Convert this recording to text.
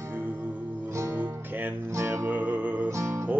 You can never.